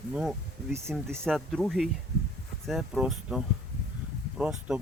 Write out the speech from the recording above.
Ну, 82-й це просто.